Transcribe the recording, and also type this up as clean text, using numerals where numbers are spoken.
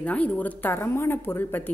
தான். இது ஒரு தரமான பொருள்.